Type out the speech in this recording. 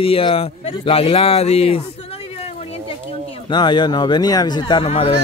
La Gladys. ¿Usted no vivió en Oriente aquí un tiempo? No, yo no, venía a visitar nomás de vez.